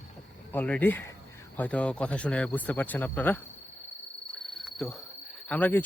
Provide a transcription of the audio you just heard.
Already, হয়তো কথা শুনে বুঝতে পারছেন আপনারা। তো আমরা কি